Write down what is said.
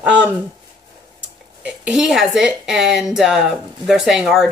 He has it, and they're saying our